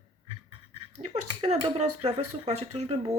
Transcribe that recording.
I właściwie na dobrą sprawę, słuchajcie, to już by było.